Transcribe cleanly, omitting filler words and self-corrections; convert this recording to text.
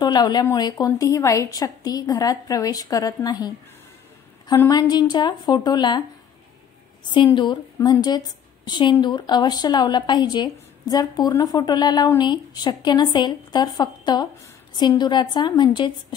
लावल्यामुळे कोणतीही वाईट शक्ती घरात प्रवेश करत नाही. हनुमानजींच्या फोटोला सिंदूर म्हणजेच शेंदूर अवश्य लावला पाहिजे. जर पूर्ण फोटोला लावणे शक्य नसेल तर फक्त सिंदुराचा म्हणजेच.